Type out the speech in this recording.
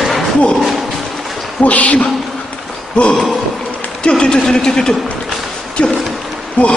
우와, 우와, 씨발. 와, 뛰어, 뛰어, 뛰어, 뛰어, 뛰어, 뛰어, 뛰어. 우와.